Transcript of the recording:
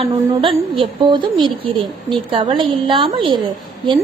உன்னுடன் எப்போதும் இருக்கிறேன். நீ கவலை இல்லாமல் இரு.